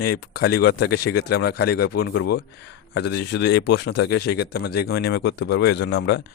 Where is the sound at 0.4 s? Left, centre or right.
Left.